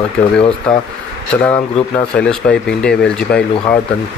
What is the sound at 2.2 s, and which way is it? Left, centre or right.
Speech, centre.